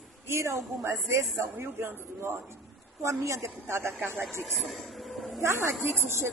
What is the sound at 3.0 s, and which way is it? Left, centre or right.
A woman's voice, right.